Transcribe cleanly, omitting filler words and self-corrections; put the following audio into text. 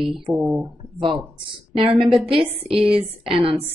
4 volts. Now remember, this is an